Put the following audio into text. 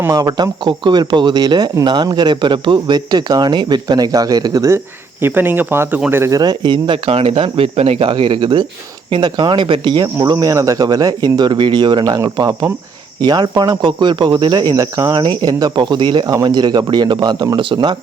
மாவட்டம் கொக்குவில் பகுதியில் 4.5 பிறப்பு வெற்று காணி விற்பனைக்காக இருக்குது. இப்போ நீங்கள் பார்த்து கொண்டிருக்கிற இந்த காணி தான் விற்பனைக்காக இருக்குது. இந்த காணி பற்றிய முழுமையான தகவலை இந்த ஒரு வீடியோவில் நாங்கள் பார்ப்போம். யாழ்ப்பாணம் கொக்குவில் பகுதியில் இந்த காணி எந்த பகுதியில் அமைஞ்சிருக்கு அப்படின்னு பார்த்தோம்னு சொன்னால்,